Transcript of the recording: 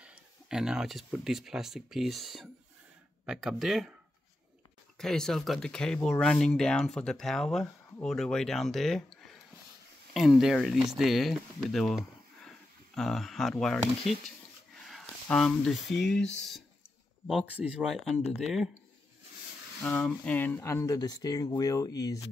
And now I just put this plastic piece back up there. Okay, so I've got the cable running down for the power all the way down there. And there it is there with the hardwiring kit. The fuse box is right under there. And under the steering wheel is